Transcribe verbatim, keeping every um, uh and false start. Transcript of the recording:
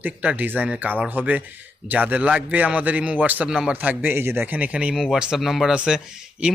প্রত্যেকটা ডিজাইনের কালার হবে। যাদের লাগবে আমাদের imo WhatsApp number থাকবে। এই যে দেখেন, এখানে imo WhatsApp number আছে।